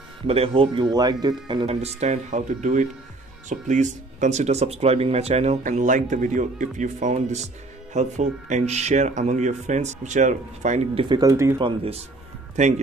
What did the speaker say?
But I hope you liked it and understand how to do it. So please consider subscribing my channel and like the video if you found this helpful, and share among your friends which are finding difficulty from this. Thank you.